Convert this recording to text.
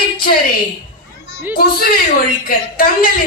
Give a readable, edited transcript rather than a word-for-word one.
அமைச்சரே, கொசுவை ஒழிக்க தங்களின்.